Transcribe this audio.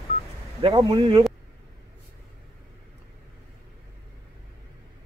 내가 문을 열고.